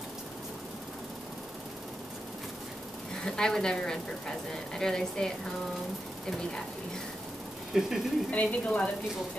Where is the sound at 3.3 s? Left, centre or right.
Centre.